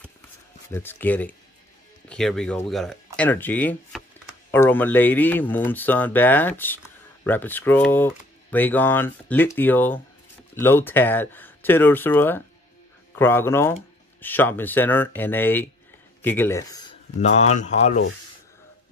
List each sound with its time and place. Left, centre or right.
0.7 s speech: centre
17.2 s speech: left